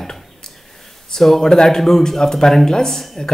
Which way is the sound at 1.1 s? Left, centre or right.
Centre.